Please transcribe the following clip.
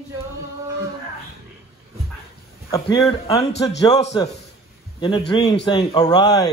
Appeared unto Joseph in a dream, saying, Arise.